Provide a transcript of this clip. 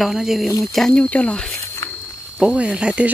Nó chỉ một chán nhu cho là bố lại tới.